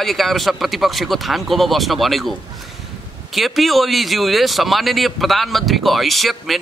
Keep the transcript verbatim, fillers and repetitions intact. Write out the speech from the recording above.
काङ्ग्रेसमा प्रतिपक्षको थान्कोमा बस्न भनेको। केपी ओलीज्यूले सम्माननीय प्रधानमन्त्रीको हैसियत।